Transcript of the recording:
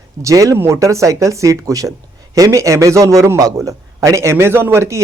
Gel motorcycle seat cushion. हे मी ॲमेझॉनवरून मागवलं आणि ॲमेझॉनवरती.